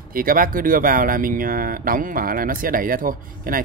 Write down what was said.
Thì các bác cứ đưa vào là mình đóng mở là nó sẽ đẩy ra thôi. Cái này.